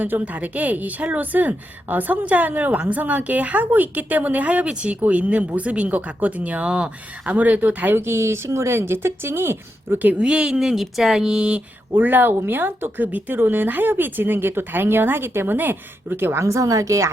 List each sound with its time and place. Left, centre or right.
0.0 s speech: right
7.9 s speech: right
10.2 s speech: centre
11.9 s speech: right